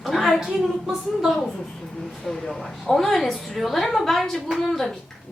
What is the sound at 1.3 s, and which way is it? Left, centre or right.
A woman's voice, centre.